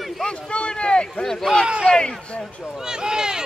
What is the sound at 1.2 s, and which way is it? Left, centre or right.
Speech, centre.